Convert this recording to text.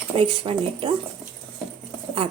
Mix பண்ணிவிட்டு.